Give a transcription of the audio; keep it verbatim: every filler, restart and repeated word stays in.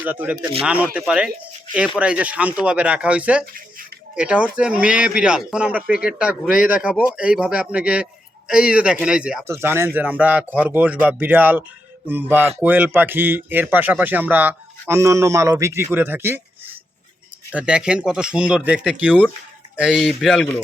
যাতে ওটার ভিতরে না নড়তে পারে। এরপরে এই যে শান্তভাবে রাখা হয়েছে। এটা হচ্ছে মেয়ে বিড়াল। এখন আমরা প্যাকেটটা ঘুরিয়ে দেখাবো এইভাবে আপনাকে। এই যে দেখেন, এই যে আপনি জানেন যে আমরা খরগোশ বা বিড়াল বা কোয়েল পাখি, এর পাশাপাশি আমরা অন্য অন্য মালও বিক্রি করে থাকি। তা দেখেন কত সুন্দর দেখতে, কিউট এই বিড়ালগুলো।